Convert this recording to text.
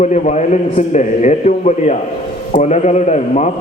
വലിയ വയലൻസിന്റെ, ഏറ്റവും വലിയ കൊലകളുടെ, മാസ്.